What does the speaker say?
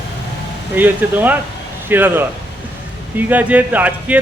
এই হচ্ছে তোমার সেরা দল। ঠিক আছে, তো আজকে।